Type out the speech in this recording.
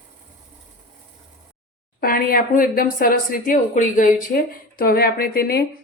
પાણી આપણું એકદમ સરસ રીતે ઉકળી ગયું છે. તો હવે આપણે તેને